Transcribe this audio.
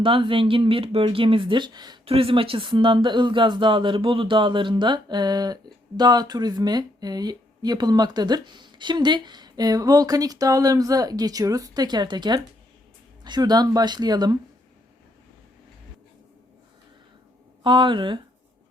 Zengin bir bölgemizdir. Turizm açısından da Ilgaz Dağları, Bolu Dağları'nda dağ turizmi yapılmaktadır. Şimdi volkanik dağlarımıza geçiyoruz teker teker. Şuradan başlayalım. Ağrı,